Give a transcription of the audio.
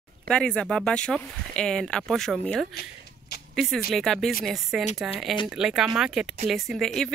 That is a barber shop and a posho mill. This is like a business center and like a marketplace. In the